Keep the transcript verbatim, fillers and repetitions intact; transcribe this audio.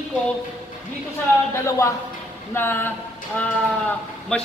Ko dito sa dalawa na uh,